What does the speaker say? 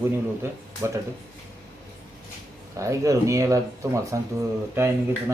बनवलं होतं बटाटं. काय घरून यायला तुम्हाला सांगतो, टायमिंगच नाही.